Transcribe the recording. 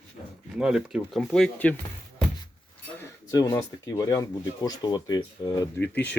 Наліпки в комплекті. Це у нас такий варіант буде коштувати 2000.